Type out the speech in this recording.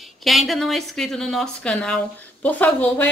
Que ainda não é inscrito no nosso canal, por favor, vai